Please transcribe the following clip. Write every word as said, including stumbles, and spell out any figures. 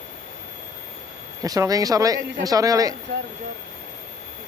Ngisor ngisor lek, ngisor lek.